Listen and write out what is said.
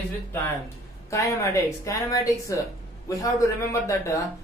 With time. Kinematics. We have to remember that.